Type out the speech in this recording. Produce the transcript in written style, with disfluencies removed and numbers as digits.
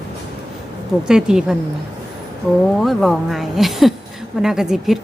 ปลูกใส่ที่เพิ่นแหมโอ้ยเว้าง่าย มันน่าก็สิผิด